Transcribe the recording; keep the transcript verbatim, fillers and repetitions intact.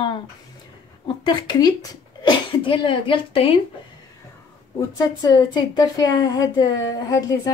En terre cuite ديال ديال الطين، و تيدار فيها هاد هاد les.